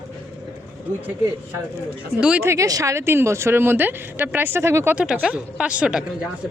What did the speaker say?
2 থেকে 3.5 বছর। 2 থেকে 3.5 বছরের মধ্যে। এটা প্রাইসটা থাকবে কত টাকা? 500 টাকা। এখানে যা আছে।